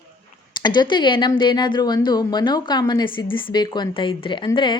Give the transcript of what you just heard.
ಜೊತೆಗೆ ನಮ್ಮದೇನಾದರೂ ಒಂದು ಮನೋಕಾಮನೆ ಸಿದ್ಧಿಸಬೇಕು ಅಂತ ಇದ್ದರೆ, ಅಂದರೆ.